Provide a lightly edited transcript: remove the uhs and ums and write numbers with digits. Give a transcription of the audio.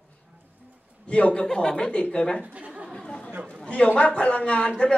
เหี่ยวกับห่อไม่ติดเคยไหม เหี่ยวมากพลังงานใช่ไหม